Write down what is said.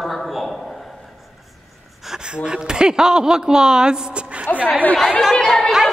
Brick wall. They all look lost. Okay, wait, I